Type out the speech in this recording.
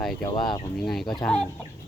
ครจะว่าผมยังไงก็ช่าง